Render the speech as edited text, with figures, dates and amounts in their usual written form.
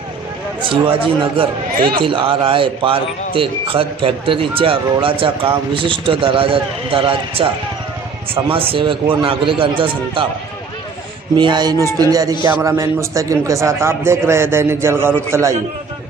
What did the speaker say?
शिवाजीनगर येथील RI park ते खत फॅक्टरीच्या रोडाचा काम विशिष्ट दराचा समाजसेवक व नागरिकांचा संताप. मी आहे युनुस पिंजारी, कैमरामैन मुस्तकिम के साथ. आप देख रहे हैं दैनिक जलगाव लाइव.